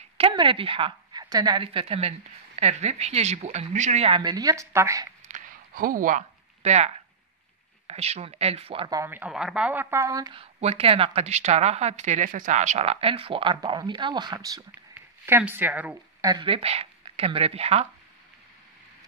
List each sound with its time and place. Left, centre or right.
0.2 s a woman's voice: centre
5.3 s a sound: right
7.8 s speech: right